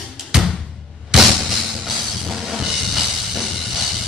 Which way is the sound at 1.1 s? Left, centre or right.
Centre.